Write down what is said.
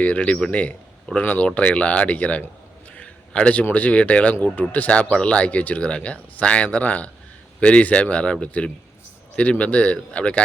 Ready பண்ணி உடனே அந்த ஒற்றையெல்லாம் அடிக்கிறாங்க. அடித்து முடித்து வீட்டையெல்லாம் கூட்டி விட்டு சாப்பாடெல்லாம் ஆக்கி வச்சுருக்குறாங்க. சாயந்தரம் பெரிய சாமி வர அப்படி திரும்பி திரும்பி வந்து அப்படியே.